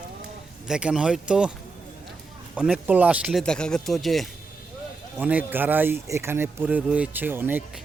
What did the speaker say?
দেখেন হয়তো অনেক কল আসলে দেখা গেত যে অনেক গাড়াই এখানে পড়ে রয়েছে, অনেক।